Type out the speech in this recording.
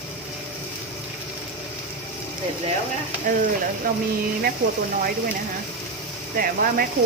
เสร็จแล้วนะ เออแล้วเรามีแม่ครัวตัวน้อยด้วยนะคะ แต่ว่าแม่ครัว